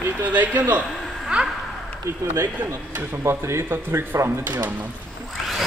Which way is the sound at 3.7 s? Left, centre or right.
Right.